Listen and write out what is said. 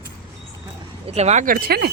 એટલે વાગડ છે ને.